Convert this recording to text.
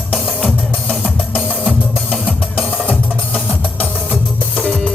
(no speech)